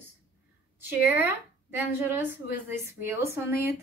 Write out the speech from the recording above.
Chair, dangerous with these wheels on it.